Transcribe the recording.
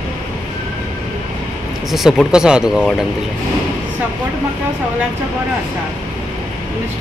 असो सपोर्ट कसो आहा तुका वॉर्डान तुज्या? सपोर्ट म्हाका सगल्यांचो बरो आसा.